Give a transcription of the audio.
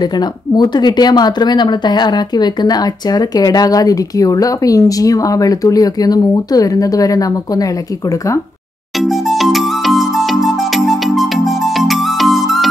എടുക്കണം. മൂത്ത് കിട്ടിയാൽ മാത്രമേ നമ്മൾ തയ്യാറാക്കി വെക്കുന്ന അച്ചാർ കേടാകാതിരിക്കുകയുള്ളൂ. അപ്പോൾ ഇഞ്ചിയും ആ വെളുത്തുള്ളിയും ഒക്കെ ഒന്ന് മൂത്ത് വരുന്നത് വരെ നമുക്കൊന്ന് ഇളക്കി കൊടുക്കാം.